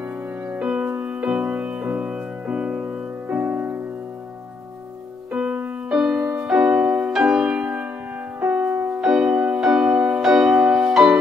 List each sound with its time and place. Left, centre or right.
0.5 s music: centre
5.3 s music: centre
7.1 s music: centre
9.0 s music: centre
9.3 s music: centre
9.6 s music: centre